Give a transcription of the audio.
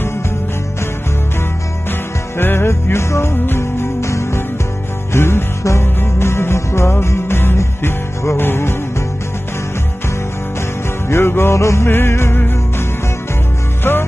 If you go to San Francisco, you're gonna miss.